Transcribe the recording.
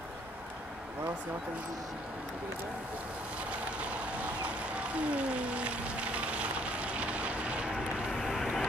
No, se llama.